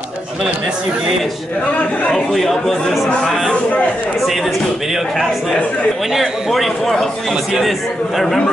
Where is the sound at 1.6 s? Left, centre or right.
Left.